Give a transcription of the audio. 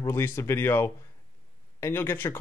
Release the video, and you'll get your